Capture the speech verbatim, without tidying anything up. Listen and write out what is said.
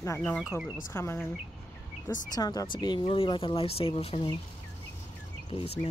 Not knowing COVID was coming, and this turned out to be really like a lifesaver for me. These